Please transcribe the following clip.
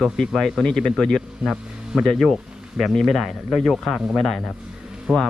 ตัว fix ไว้ตัวนี้จะเป็นตัวยึดนะครับ มันจะโยกแบบนี้ไม่ได้นะแล้วโยกข้างก็ไม่ได้นะครับ เพราะว่า